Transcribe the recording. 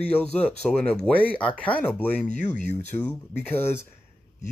Videos up. So in a way, I kind of blame you, YouTube, because